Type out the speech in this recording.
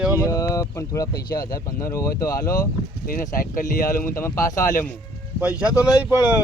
પણ થોડા પૈસા 1000-15 હોય તો હાલો, તો એને સાયકલ લઈ આલો, હું તમે પાછા આલે હું. પૈસા તો નહીં પણ.